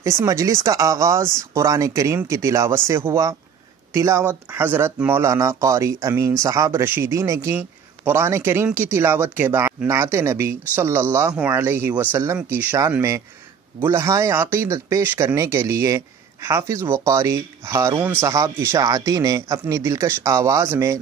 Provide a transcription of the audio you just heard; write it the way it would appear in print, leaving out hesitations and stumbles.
इस मजलिस का आगाज़ कुरान करीम की तिलावत से हुआ। तिलावत हज़रत मौलाना कारी अमीन साहब रशीदी ने की। कुरान करीम की तिलावत के बाद नात नबी सल्लल्लाहु अलैहि वसल्लम की शान में गुलहाए अक़ीदत पेश करने के लिए हाफिज़ व कारी हारून साहब इशाअती ने अपनी दिलकश आवाज़ में।